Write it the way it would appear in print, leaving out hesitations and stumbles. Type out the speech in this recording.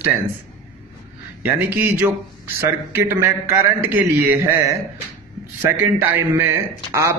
यानी कि जो सर्किट में करंट के लिए है, सेकंड टाइम में आप।